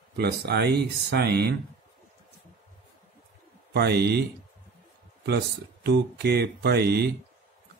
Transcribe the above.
Plus I sine pi plus 2k pi.